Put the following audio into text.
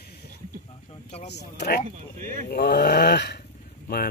Strike. Wah.